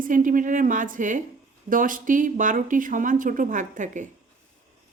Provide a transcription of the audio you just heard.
সেন্টিমিটারের মাঝে 10টি 12টি সমান ছোট ভাগ থাকে।